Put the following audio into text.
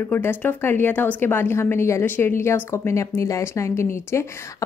को dust of कर लिया था। उसके बाद यहाँ मैंने येलो शेड लिया, उसको मैंने अपनी लैश लाइन के नीचे।